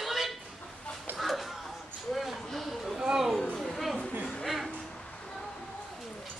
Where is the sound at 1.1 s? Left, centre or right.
Centre.